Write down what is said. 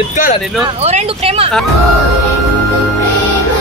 ఎత్తుకోవాలా నిన్ను? ఓ రెండు ప్రేమ.